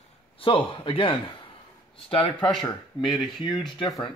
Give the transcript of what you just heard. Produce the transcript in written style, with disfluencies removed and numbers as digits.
So again, static pressure made a huge difference.